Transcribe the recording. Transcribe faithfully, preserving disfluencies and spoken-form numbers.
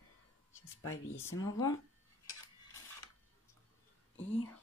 Сейчас повесим его. И